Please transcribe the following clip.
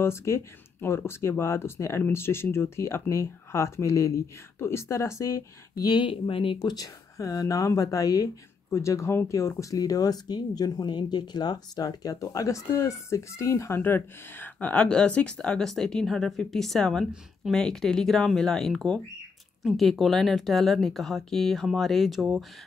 के और उसके बाद उसने एडमिनिस्ट्रेशन जो थी अपने हाथ में ले ली। तो इस तरह से ये मैंने कुछ नाम बताए कुछ जगहों के और कुछ लीडर्स की जिन्होंने इनके ख़िलाफ़ स्टार्ट किया। तो 6 अगस्त 1857 में एक टेलीग्राम मिला इनको कि कर्नल टेलर ने कहा कि हमारे जो